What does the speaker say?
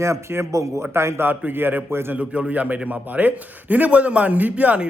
ညံ့ဖျင်းပုံကိုအတိုင်းသားတွေ့ခဲ့ရတဲ့ပွဲစဉ်လို့ပြောလို့ရမယ်ဒီမှာပါတယ်။ဒီနေ့ပွဲစဉ်မှာနည်းပြအနေ